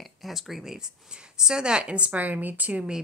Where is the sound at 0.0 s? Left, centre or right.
Centre; by 2.2 s right.